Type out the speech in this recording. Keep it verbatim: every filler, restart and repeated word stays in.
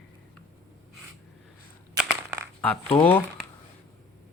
А то.